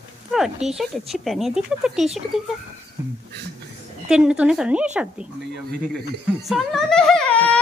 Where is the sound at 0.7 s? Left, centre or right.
Centre.